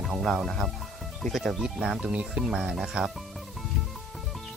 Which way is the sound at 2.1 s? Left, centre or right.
Right.